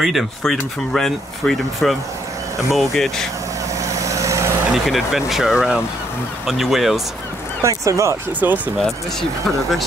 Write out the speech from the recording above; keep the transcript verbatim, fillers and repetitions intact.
Freedom, freedom from rent, freedom from a mortgage, and you can adventure around on your wheels. Thanks so much, it's awesome, man. Bless you, brother, bless.